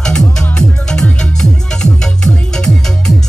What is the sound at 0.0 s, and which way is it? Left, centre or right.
Music, centre.